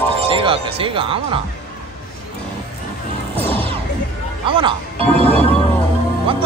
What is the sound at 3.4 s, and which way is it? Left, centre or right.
Smash, centre.